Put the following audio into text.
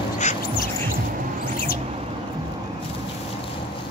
(no speech)